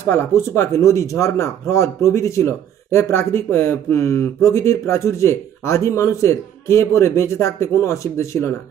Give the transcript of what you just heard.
গাছপালা, পশু পাখি, নদী, ঝর্ণা, হ্রদ প্রভৃতি ছিল। প্রকৃতির প্রাচুর্যে আদিম মানুষের খেয়ে পরে বেঁচে থাকতে কোনো অসুবিধা ছিল না।